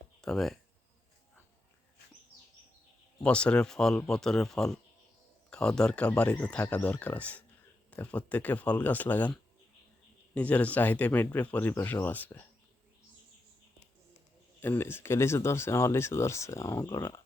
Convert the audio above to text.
তবে বছরের ফল, বছরের ফল খাওয়া দরকার, বাড়িতে থাকা দরকার আছে। তাই প্রত্যেককে ফল গাছ লাগান, নিজের চাহিদা মিটবে, পরিবেশও বাঁচবে। লিচু ধরছে, আমার লিচু ধরছে, আমার।